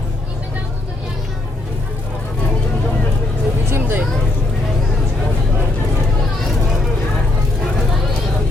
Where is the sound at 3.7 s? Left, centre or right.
Right.